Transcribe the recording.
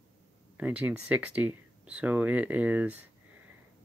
1960. So it is.